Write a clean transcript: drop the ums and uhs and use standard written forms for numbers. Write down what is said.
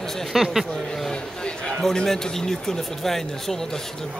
Zegt over monumenten die nu kunnen verdwijnen zonder dat je er